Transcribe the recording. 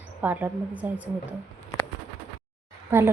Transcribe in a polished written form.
पार्लरमध्ये जायचं होतं. पार्लर.